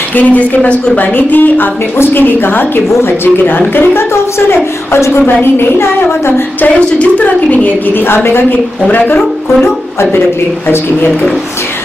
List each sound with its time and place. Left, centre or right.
0.1 s a woman's voice: left
5.2 s a woman's voice: left
7.0 s a woman's voice: left